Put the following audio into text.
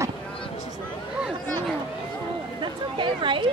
She's like, oh, that's okay, right?